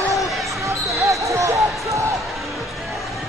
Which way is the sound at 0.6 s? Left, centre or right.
Right.